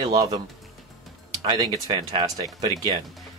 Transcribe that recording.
Love them. I think it's fantastic. But again,